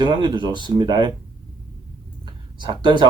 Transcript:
관계도 좋습니다. 사건 사고.